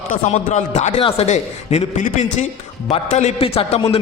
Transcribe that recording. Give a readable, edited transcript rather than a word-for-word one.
సముద్రాలు దాటినా సరే నేను పిలిపించి బట్టలిప్పి చట్టం ముందు.